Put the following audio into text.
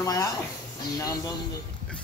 My house. And now I'm building this.